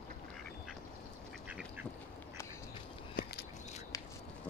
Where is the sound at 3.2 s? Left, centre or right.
Left.